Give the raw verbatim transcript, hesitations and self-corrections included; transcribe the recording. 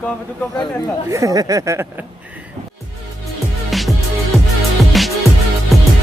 Kau tukar peranan lah.